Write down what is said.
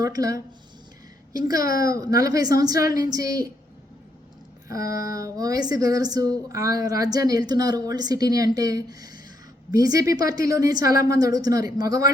చోట్ల ఇంకా 40 సంవత్సరాల నుంచి ఓవైసీ బ్రదర్సు ఆ రాజ్యాన్ని వెళ్తున్నారు ఓల్డ్ సిటీని అంటే బీజేపీ పార్టీలోనే చాలామంది అడుగుతున్నారు. మగవాళ్ళు.